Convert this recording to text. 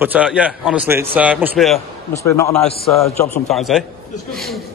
But yeah, honestly, it's must be not a nice job sometimes, eh?